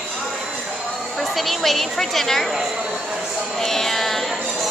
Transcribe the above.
We're sitting waiting for dinner, and